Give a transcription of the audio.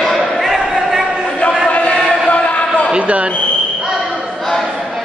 He's done.